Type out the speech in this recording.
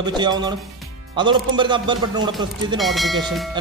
ചെയ്യാവുന്നതാണ്. അതോടൊപ്പം വരുന്ന ബെൽ ബട്ടൺ കൂടെ പ്രസ് ചെയ്ത് നോട്ടിഫിക്കേഷൻ.